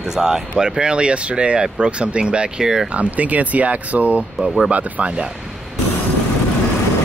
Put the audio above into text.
This eye. But apparently yesterday I broke something back here. I'm thinking it's the axle, but we're about to find out.